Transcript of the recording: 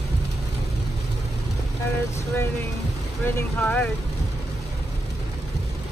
And it's raining, raining hard.